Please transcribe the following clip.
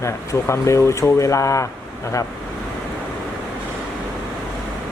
นะโชว์ความเร็วโชว์เวลานะครับ